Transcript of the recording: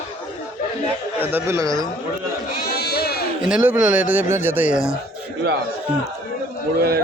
పెద్ద పిల్ల కాదు. ఈ నెల్లూరు పిల్లలు ఎట్లా చెప్పినారు జత అయ్యా? 3000.